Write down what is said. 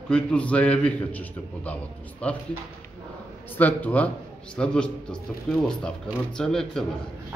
Които заявиха, че ще подават оставки. След това, следващата стъпка е оставка на целия кабинет.